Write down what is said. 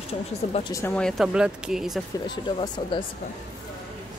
Jeszcze muszę zobaczyć na moje tabletki i za chwilę się do Was odezwę.